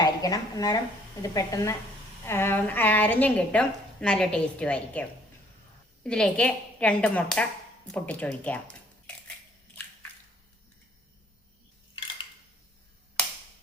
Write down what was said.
ആയിരിക്കണം. അന്നേരം ഇത് പെട്ടെന്ന് അരഞ്ഞും കിട്ടും, നല്ല ടേസ്റ്റുമായിരിക്കും. ഇതിലേക്ക് 2 മുട്ട പൊട്ടിച്ചൊഴിക്കാം.